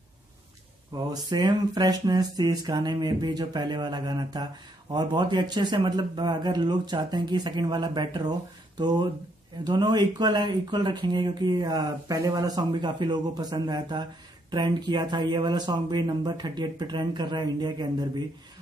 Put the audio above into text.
वो same freshness थी इस गाने में भी जो पहले वाला गाना था, और बहुत ही अच्छे से, मतलब अगर लोग चाहते हैं कि सेकंड वाला बेटर हो तो दोनों इक्वल है, इक्वल रखेंगे, क्योंकि पहले वाला सॉन्ग भी काफी लोगों को पसंद आया था, ट्रेंड किया था। ये वाला सॉन्ग भी नंबर 38 पे ट्रेंड कर रहा है इंडिया के अंदर भी।